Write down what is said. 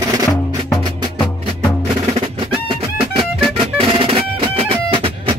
(no speech)